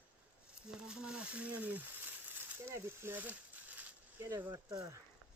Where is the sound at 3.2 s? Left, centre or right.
Right.